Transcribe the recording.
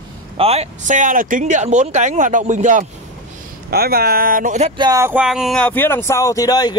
Đấy, xe là kính điện 4 cánh hoạt động bình thường. Đấy, và nội thất khoang phía đằng sau thì đây.